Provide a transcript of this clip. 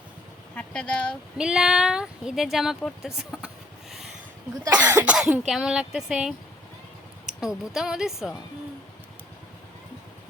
হাতটা দাও। মিল্লা, ঈদের জামা পরতেছ, কেমন লাগতেছে? ও, বুতামও দিছো।